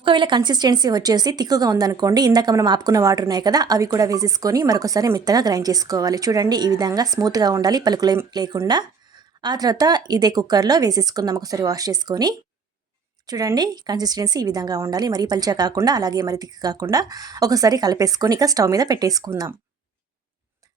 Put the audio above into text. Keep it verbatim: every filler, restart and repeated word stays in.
ఒకవేళ కన్సిస్టెన్సీ వచ్చేసి తిక్కుగా ఉందనుకోండి, ఇందాక మనం ఆపుకున్న వాటర్ ఉన్నాయి కదా, అవి కూడా వేసేసుకొని మరొకసారి మెత్తగా గ్రైండ్ చేసుకోవాలి. చూడండి, ఈ విధంగా స్మూత్గా ఉండాలి, పలుకులు లేకుండా. ఆ తర్వాత ఇదే కుక్కర్లో వేసేసుకుందాం ఒకసారి వాష్ చేసుకొని. చూడండి, కన్సిస్టెన్సీ ఈ విధంగా ఉండాలి, మరీ పల్చా కాకుండా అలాగే మరీ తిక్కు కాకుండా. ఒకసారి కలిపేసుకొని ఇక స్టవ్ మీద పెట్టేసుకుందాం.